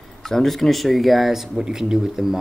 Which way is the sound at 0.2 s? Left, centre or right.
Centre.